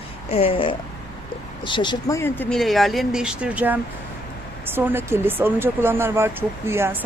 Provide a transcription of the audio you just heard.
Şaşırtma yöntemiyle yerlerini değiştireceğim. Sonra kellesi alınacak olanlar var. Çok büyüyen.